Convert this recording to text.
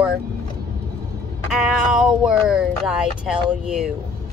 Hours, I tell you.